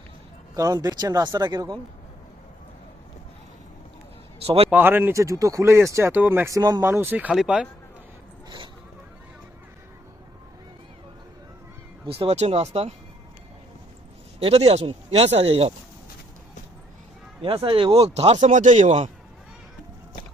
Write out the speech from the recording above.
কারণ দেখছেন রাস্তাটা কীরকম, সবাই পাহাড়ের নিচে জুতো খুলেই এসছে, এত ম্যাক্সিমাম মানুষই খালি পায়। বুঝতে পারছেন রাস্তা। এটা দিয়ে আসুন, यहाँ से आ जाइए आप, यहाँ से आ जाइए, वो धार से मत जाइए वहाँ।